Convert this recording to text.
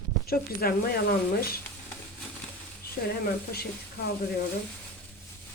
Çok güzel mayalanmış. Şöyle hemen poşeti kaldırıyorum.